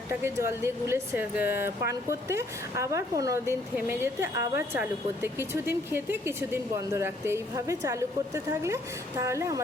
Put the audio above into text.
জল দিয়ে গুলে পান করতে, আবার 15 দিন থেমে যেতে, আবার চালু করতে, কিছুদিন খেতে কিছুদিন বন্ধ রাখতে, এইভাবে চালু করতে থাকলে তাহলে।